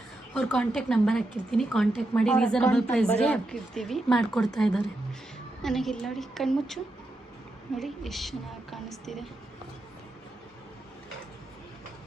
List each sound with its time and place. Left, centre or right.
0.3 s speech: centre
7.8 s speech: centre